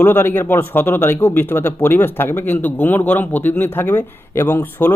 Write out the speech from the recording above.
16 তারিখের পর 17 তারিখেও বৃষ্টিপাতের পরিবেশ থাকবে, কিন্তু গুমোট গরম প্রতিদিনই থাকবে এবং 16